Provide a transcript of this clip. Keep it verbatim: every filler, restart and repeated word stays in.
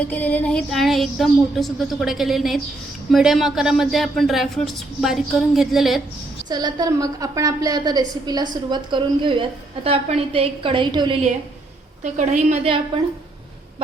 केलेले नाहीत आणि एकदम मोठेसुद्धा तुकडे केलेले नाहीत. मिडियम आकारामध्ये आपण ड्रायफ्रूट्स बारीक करून घेतलेले आहेत. चला तर मग आपण आपल्या आता रेसिपीला सुरुवात करून घेऊयात. आता आपण इथे एक कढई ठेवलेली आहे. त्या कढईमध्ये आपण